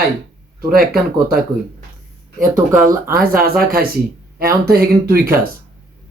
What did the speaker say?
তোরা একখান কথা কই, এতকাল আয় যা যা খাইছি এখন তো সেদিন তুই খাস।